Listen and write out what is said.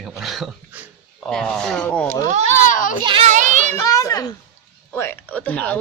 Oh. Oh, Wait, what the hell?